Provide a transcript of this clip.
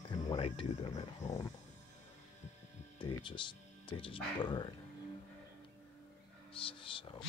And when I do them at home, they just burn. So.